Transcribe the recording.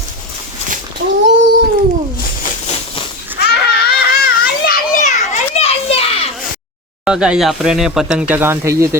Guys, આપણે પતંગ ચગાવવાનું થઈ ગયું.